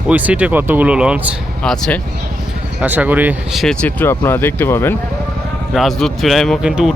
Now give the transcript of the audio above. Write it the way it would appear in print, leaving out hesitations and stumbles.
ওই সিটে কতগুলো লঞ্চ আছে, আশা করি সে চিত্র আপনারা দেখতে পাবেন। রাজদূত প্রাইমও কিন্তু।